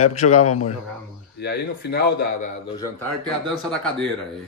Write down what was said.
Época que jogava amor. Jogava amor. E aí no final do jantar tem a dança da cadeira aí.